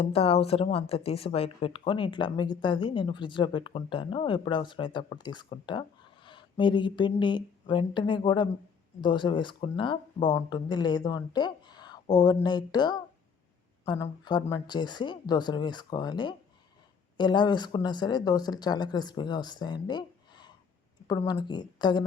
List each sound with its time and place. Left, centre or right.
0.0 s a woman's voice: left